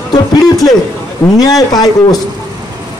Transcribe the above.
त्यो पीडितले न्याय पाएको होस्।